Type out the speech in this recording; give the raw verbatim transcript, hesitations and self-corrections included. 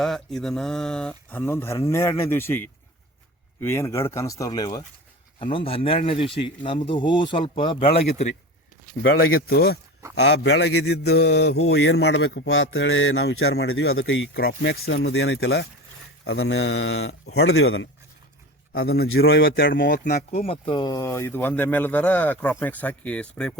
ಇದನ್ನು ಹನ್ನೊಂದು ಹನ್ನೆರಡನೇ ದಿವ್ಸಿಗೆ ಇವು ಏನು ಗಡ್ ಕಾಣಿಸ್ತಾವ್ರಲ್ಲ ಇವ, ಹನ್ನೊಂದು ಹನ್ನೆರಡನೇ ದಿವ್ಸಿಗೆ ನಮ್ಮದು ಹೂವು ಸ್ವಲ್ಪ ಬೆಳಗಿತ್ತು ರೀ, ಬೆಳಗಿತ್ತು. ಆ ಬೆಳಗಿದ್ದಿದ್ದು ಹೂವು ಏನು ಮಾಡಬೇಕಪ್ಪ ಅಂತೇಳಿ ನಾವು ವಿಚಾರ ಮಾಡಿದ್ವಿ. ಅದಕ್ಕೆ ಈ ಕ್ರಾಪ್ ಮ್ಯಾಕ್ಸ್ ಅನ್ನೋದು ಏನೈತಿಲ್ಲ, ಅದನ್ನು ಹೊಡೆದಿವಿ. ಅದನ್ನು ಅದನ್ನು ಜೀರೋ ಐವತ್ತೆರಡು ಮೂವತ್ತ್ನಾಲ್ಕು ಮತ್ತು ಇದು ಒಂದು ಎಮ್ ಎಲ್ ದರ ಕ್ರಾಪ್ ಮ್ಯಾಕ್ಸ್ ಹಾಕಿ ಸ್ಪ್ರೇ.